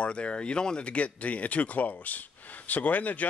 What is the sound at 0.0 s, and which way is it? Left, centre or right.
Speech, centre.